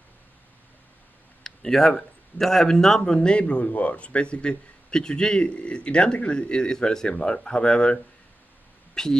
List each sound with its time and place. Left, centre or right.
1.4 s a man's voice: centre